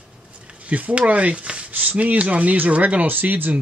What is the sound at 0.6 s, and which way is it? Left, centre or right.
Speech, right.